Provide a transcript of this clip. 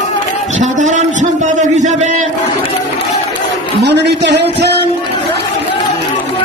সাধারণ সম্পাদক হিসাবে মনোনীত হয়েছেন।